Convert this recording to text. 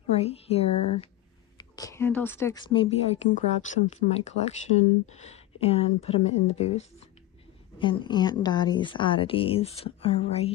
Right here. Candlesticks, maybe I can grab some from my collection and put them in the booth. And Aunt Dottie's Oddities are right